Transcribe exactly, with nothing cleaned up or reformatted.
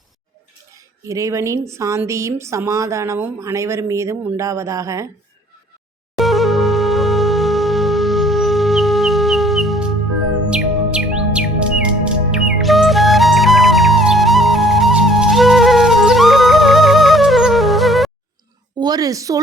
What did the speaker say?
இறைவனின் சாந்தியும் சமாதானமும் அனைவர் மீதும் உண்டாவதாக. ஒரு சொல்.